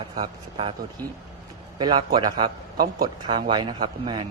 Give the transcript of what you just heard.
ครับสตาร์ทตัวที่ เวลากดอะครับ ต้องกดค้างไว้นะครับ ประมาณ